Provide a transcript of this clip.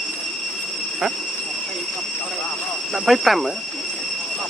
ហ៎ដាក់25ហ៎?